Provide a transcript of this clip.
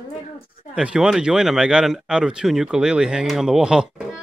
If you want to join him, I got an out-of-tune ukulele hanging on the wall.